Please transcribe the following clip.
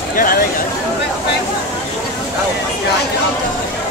Ghé lại đây.